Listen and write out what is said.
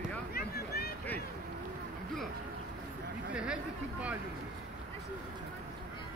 Ja, Abdullah. Hey, Abdullah. Mit der Hände zum Ball, Junge.